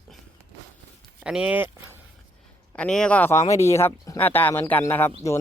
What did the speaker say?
อันนี้ก็ของไม่ดีครับ หน้าตาเหมือนกันนะครับอยู่